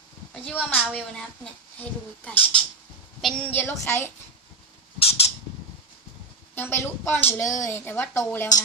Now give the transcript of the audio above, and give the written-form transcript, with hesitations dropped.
มันชื่อว่ามาเวลนะครับ เนี่ยให้ดูไก่ เป็น yellow kite ยังเป็นลูกป้อนอยู่เลย แต่ว่าโตแล้วนะ